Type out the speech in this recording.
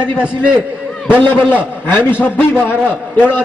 आदिवासीले बल्ल बल्ल हामी सबै भएर एउटा।